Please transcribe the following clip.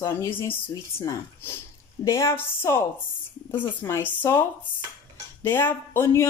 So I'm using sweetener. They have salt. This is my salt. They have onion.